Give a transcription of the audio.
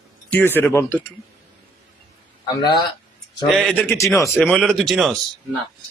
কি হয়েছে রে বলতো একটু? আমরা এদেরকে চিনস? এই মহিলাটা তুই চিনস? না।